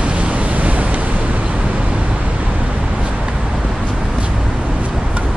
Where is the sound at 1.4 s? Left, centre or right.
Right.